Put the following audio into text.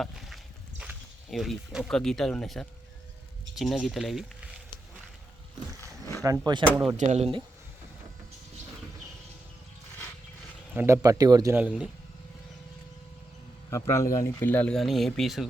ఈ ఒక్క గీతలు ఉన్నాయి సార్, చిన్న గీతలు ఇవి. ఫ్రంట్ పొజిషన్ కూడా ఒరిజినల్ ఉంది. అడ్డ పట్టి ఒరిజినల్ ఉంది. అప్రాన్లు కానీ పిల్లలు కానీ ఏ పీసు.